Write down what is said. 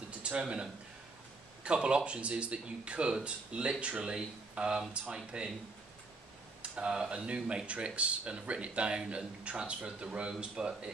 The determinant. A couple options is that you could literally type in a new matrix and have written it down and transferred the rows, but